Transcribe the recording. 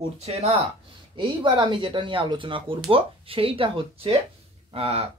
করছে না। এইবার আমি যেটা নিয়ে আলোচনা করব সেইটা হচ্ছে